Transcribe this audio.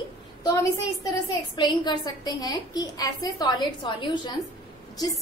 तो हम इसे इस तरह से एक्सप्लेन कर सकते हैं कि ऐसे सॉलिड सॉल्यूशंस जिस